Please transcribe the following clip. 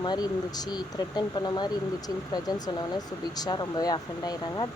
மாதிரி இருந்துச்சு, த்ரெட்டன் பண்ண மாதிரி இருந்துச்சுன்னு பிரஜன் சொன்னோடனே சுபிக்ஷா ரொம்பவே அஃபண்ட் ஆயிடுறாங்க.